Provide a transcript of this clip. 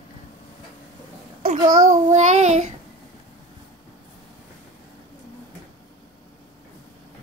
Go away.